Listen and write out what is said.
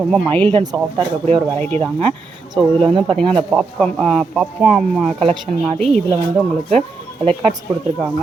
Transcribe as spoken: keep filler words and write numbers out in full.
ரொம்ப mild and சாஃப்டாக இருக்கக்கூடிய ஒரு வெரைட்டி தாங்க. ஸோ இதில் வந்து பார்த்திங்கன்னா அந்த popcorn popcorn collection மாதிரி இதில் வந்து உங்களுக்கு லெக்கார்ட்ஸ் கொடுத்துருக்காங்க.